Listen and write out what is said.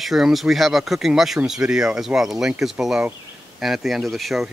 Mushrooms, we have a cooking mushrooms video as well. The link is below and at the end of the show.